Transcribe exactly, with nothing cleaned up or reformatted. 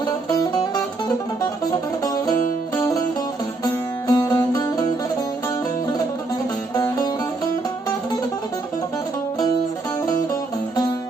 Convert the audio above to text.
(no speech)